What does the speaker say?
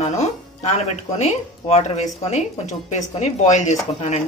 నానబెట్టుకొని వాటర్ వేసుకొని కొంచెం ఉప్పు వేసుకొని బాయిల్ చేసుకుంటున్నానండి.